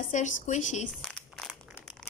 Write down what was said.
Hacer squishies.